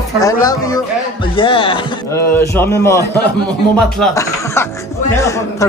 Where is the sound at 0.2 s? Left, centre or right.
Centre.